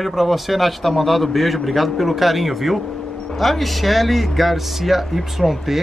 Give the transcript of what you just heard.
Beijo pra você, Nath, tá mandado beijo, obrigado pelo carinho, viu? A Michele Garcia YT,